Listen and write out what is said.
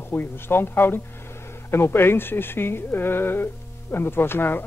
Goede verstandhouding. En opeens is hij, en dat was naar